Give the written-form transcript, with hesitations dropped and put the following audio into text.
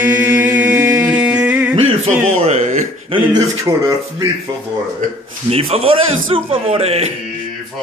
Mi favore. And in this corner, mi favore. Mi favore, su favore.